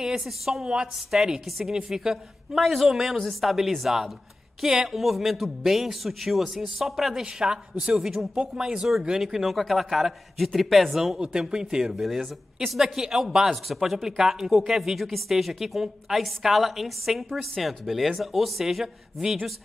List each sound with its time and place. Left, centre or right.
0.0 s a man's voice: centre
7.2 s a man's voice: centre
11.1 s a man's voice: centre